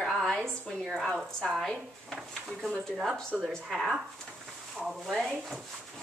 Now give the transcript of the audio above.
Eyes when you're outside. You can lift it up so there's half all the way.